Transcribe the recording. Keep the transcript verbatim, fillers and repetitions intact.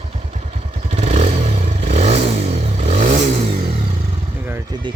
গাড়িটি।